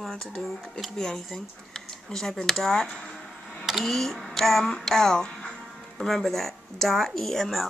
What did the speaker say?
Want to do, it could be anything. Just type in .eml. Remember that, .eml.